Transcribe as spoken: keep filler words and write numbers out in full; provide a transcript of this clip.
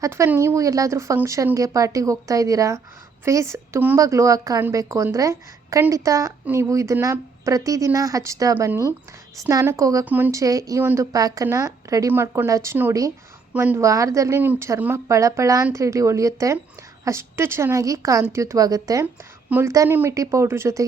ಅಥವಾ ನೀವು ಎಲ್ಲಾದರೂ ಫಂಕ್ಷನ್ಗೆ, ಪಾರ್ಟಿಗೆ ಹೋಗ್ತಾ ಇದ್ದೀರಾ, ಫೇಸ್ ತುಂಬ ಗ್ಲೋ ಆಗಿ ಕಾಣಬೇಕು ಅಂದರೆ ಖಂಡಿತ ನೀವು ಇದನ್ನು ಪ್ರತಿದಿನ ಹಚ್ತಾ ಬನ್ನಿ. ಸ್ನಾನಕ್ಕೆ ಹೋಗೋಕ್ಕೆ ಮುಂಚೆ ಈ ಒಂದು ಪ್ಯಾಕನ್ನು ರೆಡಿ ಮಾಡ್ಕೊಂಡು ಹಚ್ಚಿ ನೋಡಿ, ಒಂದು ವಾರದಲ್ಲಿ ನಿಮ್ಮ ಚರ್ಮ ಪಳಪಳ ಅಂತ ಹೇಳಿ ಹೊಳೆಯುತ್ತೆ, ಅಷ್ಟು ಚೆನ್ನಾಗಿ ಕಾಂತಿಯುತವಾಗುತ್ತೆ. ಮುಲ್ತಾನಿ ಮಿಟ್ಟಿ ಪೌಡ್ರ್ ಜೊತೆಗೆ.